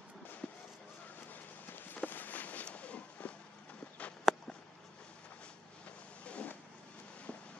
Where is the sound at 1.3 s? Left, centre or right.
Left.